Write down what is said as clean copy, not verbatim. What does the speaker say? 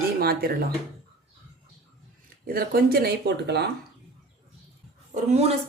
மாற்றிடலாம். இதில் கொஞ்சம் நெய் போட்டுக்கலாம். ஒரு 3.